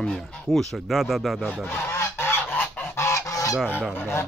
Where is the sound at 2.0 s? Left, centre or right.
Left.